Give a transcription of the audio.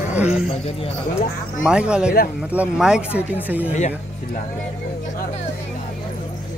Mic वाला मतलब mic setting सही नहीं है।